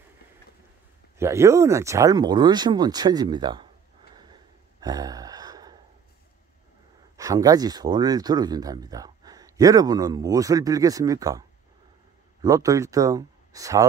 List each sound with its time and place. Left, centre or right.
1.1 s speech: centre
4.1 s a sound: centre
7.2 s speech: centre